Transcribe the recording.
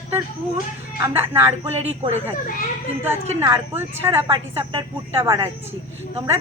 পুর আমরা নারকোলেরই করে থাকি, কিন্তু আজকে নারকোল ছাড়া পাটিসাপটার পুরটা বানাচ্ছি। তোমরা।